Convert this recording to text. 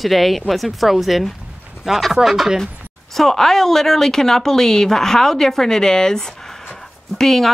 Today. It wasn't frozen. Not frozen. So I literally cannot believe how different it is being on